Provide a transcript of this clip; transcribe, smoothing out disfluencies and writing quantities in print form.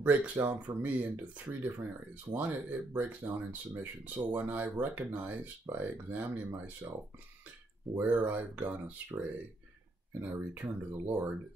Breaks down for me into three different areas. One, it breaks down in submission. So when I've recognized by examining myself where I've gone astray and I return to the Lord,